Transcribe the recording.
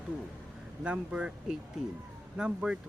2, number 18, number